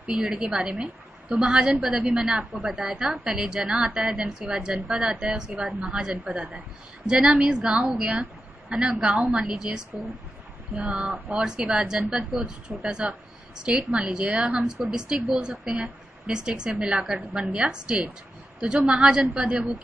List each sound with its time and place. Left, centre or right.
0.2 s a woman's voice: centre